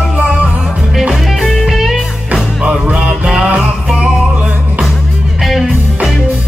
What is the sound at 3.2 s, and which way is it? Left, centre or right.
Music, centre.